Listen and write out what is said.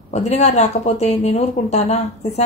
వదినగారు రాకపోతే నేను ఊరుకుంటానా?